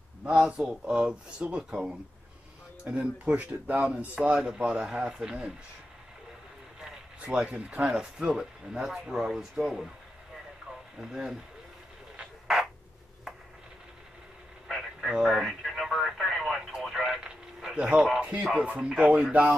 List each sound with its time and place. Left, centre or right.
0.2 s speech: centre
6.8 s speech: centre
11.0 s speech: centre
14.7 s radio: centre
17.7 s speech: right